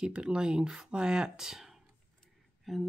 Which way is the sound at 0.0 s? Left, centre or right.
Centre.